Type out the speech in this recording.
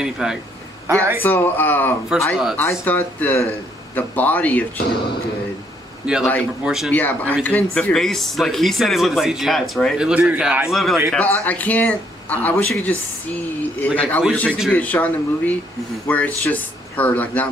Fanny pack. Yeah, so First thoughts. I thought the body of Cheetah looked good. Yeah, like the proportion. Yeah, but I couldn't see the face. Like he said, it looked like cats, right? It looks like cats. I love it like cats. But I can't. I wish I could just see it. Like, I wish this could be a shot in the movie where it's just her, like not.